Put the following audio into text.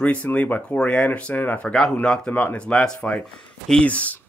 Recently by Corey Anderson. I forgot who knocked him out in his last fight. He's